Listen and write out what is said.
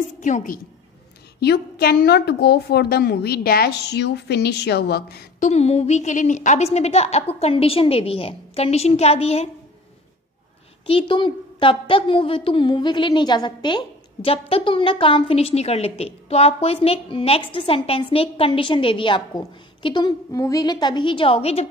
क्योंकि। You can not go for the movie dash you finish your work. तुम movie के लिए नहीं, अब इसमें बेटा आपको कंडीशन दे दी है। कंडीशन क्या दी है कि तुम तब तक मूवी के लिए नहीं जा सकते जब तक तुम अपना काम फिनिश नहीं कर लेते। तो आपको इसमें एक नेक्स्ट सेंटेंस में एक कंडीशन दे दी है आपको कि तुम मूवी के लिए तभी जाओगे जब।